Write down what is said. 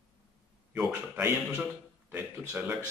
Jooksvad täiendused tehtud selleks,